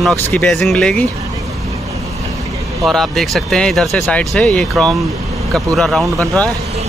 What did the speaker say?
Knox की badging मिलेगी। और आप देख सकते हैं इधर से साइड से ये क्रोम का पूरा राउंड बन रहा है।